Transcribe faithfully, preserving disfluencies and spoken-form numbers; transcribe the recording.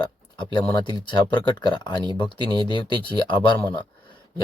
आपल्या मनातील इच्छा प्रकट करा आणि भक्तीने देवतेचे आभार माना.